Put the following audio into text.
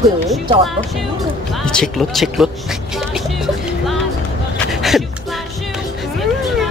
เผลอจอดรถ เช็ครถเช็ครถ